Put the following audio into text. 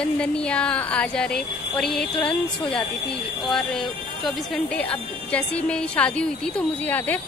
चंदनिया आ जा रे, और ये तुरंत सो जाती थी। और 24 घंटे, अब जैसे ही मेरी शादी हुई थी तो मुझे याद है।